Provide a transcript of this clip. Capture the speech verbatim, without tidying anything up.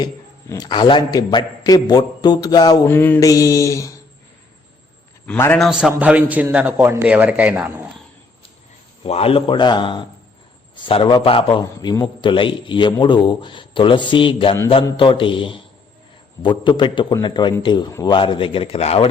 అలాంటి బట్టి బొట్టుగా ఉండి మరణం సంభవించిందనుకోండి ఎవరికైనాను, వాళ్ళు కూడా సర్వపాప విముక్తులై యముడు తులసి గంధంతో బొట్టు పెట్టుకున్నటువంటి వారి దగ్గరికి రావడం.